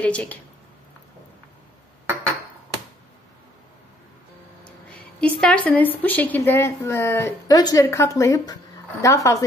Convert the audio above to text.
Gelecek. İsterseniz bu şekilde ölçüleri katlayıp daha fazla.